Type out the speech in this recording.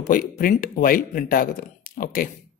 போய் print while print ஆகுது. Okay.